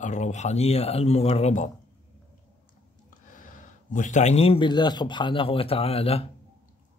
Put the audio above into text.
الروحانية المجربة، مستعينين بالله سبحانه وتعالى.